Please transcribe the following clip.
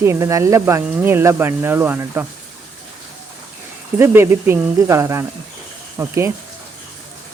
ഉണ്ട്. നല്ല ഭംഗിയുള്ള ബണ്ണുകളുമാണ് കേട്ടോ. ഇത് ബേബി പിങ്ക് കളറാണ്. ഓക്കെ.